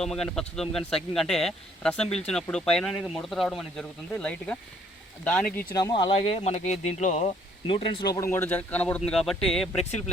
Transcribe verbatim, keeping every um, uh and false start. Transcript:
కానీ పచ్చదోమ కానీ సగ్గింగ్ అంటే రసం పీల్చినప్పుడు పైన అనేది ముడత రావడం అనేది జరుగుతుంది లైట్గా, దానికి ఇచ్చినాము. అలాగే మనకి దీంట్లో న్యూట్రియన్స్ లోపడం కూడా జ- కనబడుతుంది కాబట్టి బ్రెక్సిల్.